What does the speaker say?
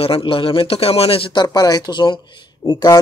Los elementos que vamos a necesitar para esto son un cable.